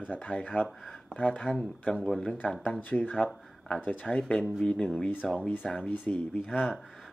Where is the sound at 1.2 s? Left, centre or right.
Left.